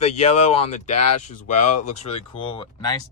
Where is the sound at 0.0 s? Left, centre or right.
Centre.